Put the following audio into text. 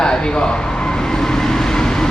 ได้พี่ก็